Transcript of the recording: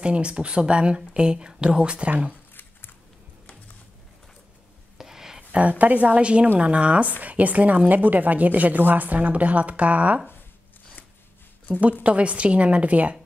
Stejným způsobem i druhou stranu. Tady záleží jenom na nás, jestli nám nebude vadit, že druhá strana bude hladká. Buď to vystříhneme dvě.